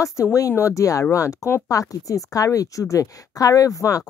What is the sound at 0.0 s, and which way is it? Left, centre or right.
Speech, left.